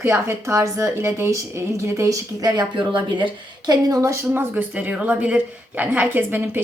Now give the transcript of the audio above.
Kıyafet tarzı ile ilgili değişiklikler yapıyor olabilir. Kendini ulaşılmaz gösteriyor olabilir. Yani herkes benim